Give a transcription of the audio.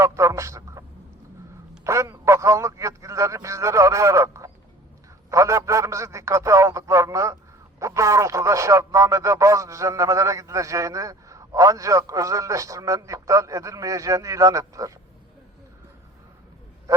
Aktarmıştık. Dün bakanlık yetkilileri bizleri arayarak taleplerimizi dikkate aldıklarını, bu doğrultuda şartnamede bazı düzenlemelere gidileceğini, ancak özelleştirmenin iptal edilmeyeceğini ilan ettiler.